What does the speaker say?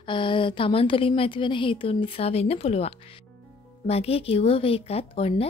තමන් තුළින්ම ඇතිවෙන හේතුන් නිසා වෙන්න පුළුවන්. මගේ ගිව් අවේ එකත් ඔන්න.